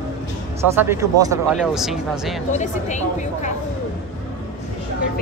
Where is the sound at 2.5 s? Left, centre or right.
Left.